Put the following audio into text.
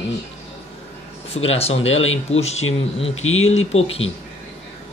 Configuração dela é empuxo de 1 kg e pouquinho.